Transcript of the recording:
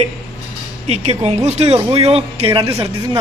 Y que con gusto y orgullo que grandes artistas.